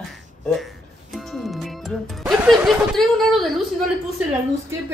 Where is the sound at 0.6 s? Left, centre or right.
Centre.